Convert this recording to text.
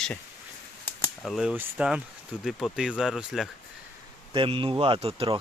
Але ось там, туди по тих зарослях темнувато трохи.